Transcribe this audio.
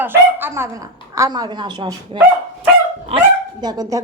আসো, আর মারবে না, আর মারবে না, আসো আসো তুমি। দেখো দেখো।